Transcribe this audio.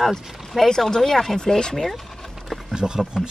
We eten al 3 jaar geen vlees meer. Het is wel grappig om te